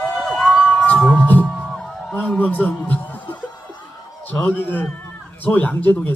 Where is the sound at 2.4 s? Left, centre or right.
Left.